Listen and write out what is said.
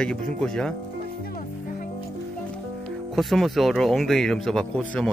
이게 무슨 꽃이야? 코스모스. 코스모스로 엉덩이 이름 써봐. 코스모스.